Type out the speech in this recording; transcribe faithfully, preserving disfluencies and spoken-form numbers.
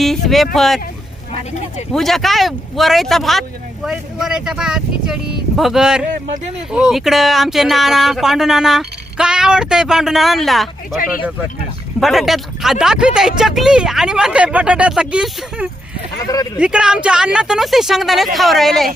Wafer. पूजा काय वरायचा भात, वरायचा भात, खिचडी. भगर. इकडं आमचे नाना, पांडू नाना. काय आवडतंय पांडू नानांना? बटाट्यात दाखवित आहे चकली आणि म्हणते बटाट्याचा किस. इकडं आमच्या अण्णा तर नुसते शेंगदाणेच खाऊ राहिले.